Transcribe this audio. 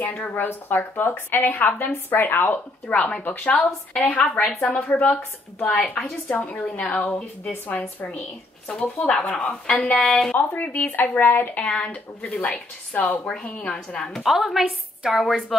Sandra Rose Clark books, and I have them spread out throughout my bookshelves, and I have read some of her books, but I just don't really know if this one's for me. So we'll pull that one off. And then all three of these I've read and really liked, so we're hanging on to them. All of my Star Wars books.